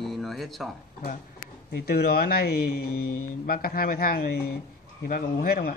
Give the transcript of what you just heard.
Nó hết sỏi. Vâng. Thì từ đó đến nay thì bác cắt 20 thang thì bác có uống hết không ạ?